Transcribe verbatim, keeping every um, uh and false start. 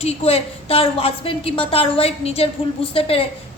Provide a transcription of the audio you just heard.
ঠিক হয়ে তার হাজব্যান্ড কিংবা তার ওয়াইফ নিজের ভুল বুঝতে পেরে।